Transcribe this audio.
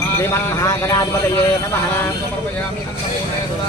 శ్రీమన్మహాగణాధిపతయే నమః.